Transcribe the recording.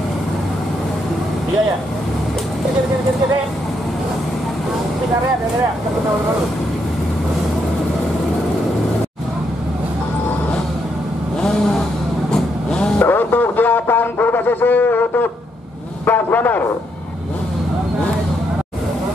Iya ya. Sini. Area. Untuk 80 cc untuk transponder.